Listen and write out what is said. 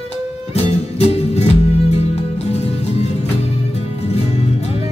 (no speech)